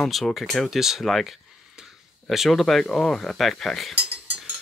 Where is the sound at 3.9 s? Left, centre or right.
Right.